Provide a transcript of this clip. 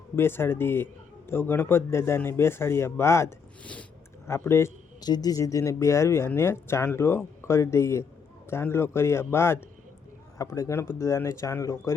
બેસાડી દઈએ. તો ગણપતિ દાદાને બેસાડ્યા બાદ આપણે સીધી સીધીને બેહારવી અને ચાંદલો કરી દઈએ. ચાંદલો કર્યા બાદ આપણે ગણપતિ દાદાને ચાંદલો કરી.